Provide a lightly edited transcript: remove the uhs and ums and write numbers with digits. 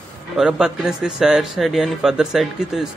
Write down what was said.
और अब बात करें इसके सायर साइड यानी फादर साइड की, तो।